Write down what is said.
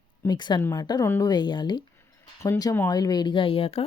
Mix అనమాట, రెండు వేయాలి. కొంచెం ఆయిల్ వేడిగా అయ్యాక.